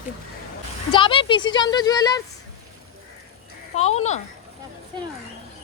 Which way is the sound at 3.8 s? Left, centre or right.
Centre.